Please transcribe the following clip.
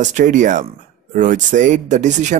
Stadium. Rohit said the decision